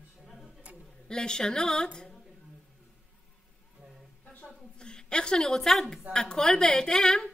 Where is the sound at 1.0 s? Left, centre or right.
Centre.